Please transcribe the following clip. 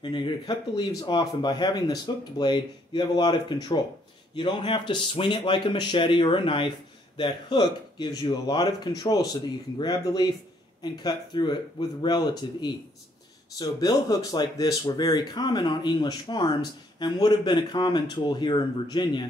And you're going to cut the leaves off, and by having this hooked blade, you have a lot of control. You don't have to swing it like a machete or a knife. That hook gives you a lot of control so that you can grab the leaf and cut through it with relative ease. So billhooks like this were very common on English farms and would have been a common tool here in Virginia.